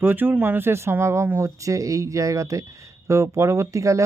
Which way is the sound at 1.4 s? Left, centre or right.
Right.